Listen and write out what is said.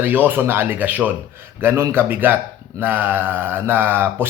Seryoso na alegasyon. Ganun kabigat na.